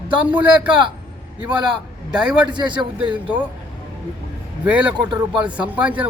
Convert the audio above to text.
దమ్ము లేక ఇవాళ డైవర్ట్ చేసే ఉద్దేశంతో వేల కోట్ల రూపాయలు సంపాదించిన.